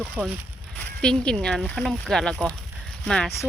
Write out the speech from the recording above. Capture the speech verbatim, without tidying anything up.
ทุกคน ติ้งกินงานขนมเกลือแล้วก็ มาส